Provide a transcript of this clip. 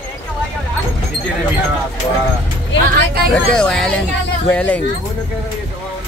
Sí tiene miedo a la. Es que duelen, duelen.